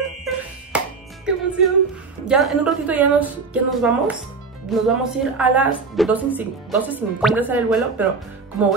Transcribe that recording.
¡Qué emoción! Ya en un ratito ya nos vamos. Nos vamos a ir a las 12:50 sale el vuelo, pero como voy